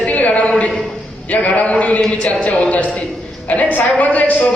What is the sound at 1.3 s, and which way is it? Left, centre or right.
A woman's voice, left.